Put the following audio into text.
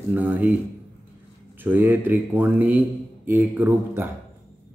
નહીં. જોઈએ ત્રિકોણની એકરૂપતા.